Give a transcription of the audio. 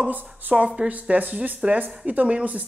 Softwares, testes de estresse e também no sistema